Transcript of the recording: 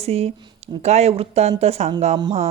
काय वृत्तांत सांगा आम्हा.